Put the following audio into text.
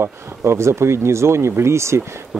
В заповідній зоні, в лісі.